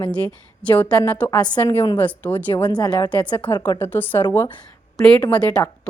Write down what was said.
म्हणजे जेवताना तो आसन घेऊन बसतो, जेवण झाल्यावर त्याचं खरकटं तो सर्व प्लेटमध्ये टाकतो.